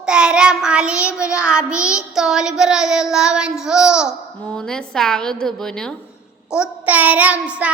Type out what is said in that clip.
ഉത്തരം അലി ഇബ്നു അബി ത്വാലിബ് റളിയല്ലാഹു അൻഹു. 3 സഅദ് ഇബ്നു. ഉത്തരം.